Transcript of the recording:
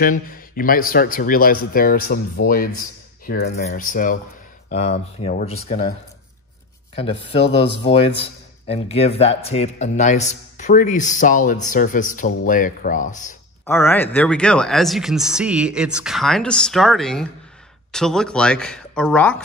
You might start to realize that there are some voids here and there. So, we're just gonna kind of fill those voids and give that tape a nice, pretty solid surface to lay across. All right, there we go. As you can see, it's kind of starting to look like a rock.